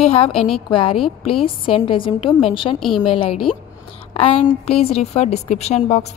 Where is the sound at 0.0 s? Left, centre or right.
Left.